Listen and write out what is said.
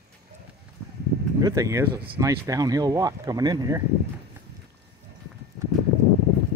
Good thing is, it's a nice downhill walk coming in here.